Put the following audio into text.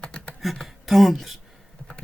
Heh, tamamdır.